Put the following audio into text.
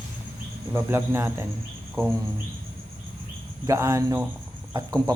Iba-vlog natin kung gaano at kung.